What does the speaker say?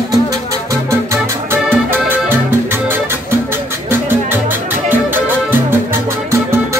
(no speech)